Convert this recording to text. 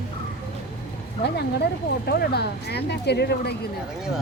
ഞങ്ങളുടെ ഒരു ഫോട്ടോ ഇടാ ചെടിയുടെ ഇവിടെ.